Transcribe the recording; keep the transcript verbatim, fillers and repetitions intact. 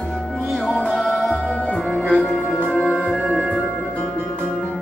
身を投げて。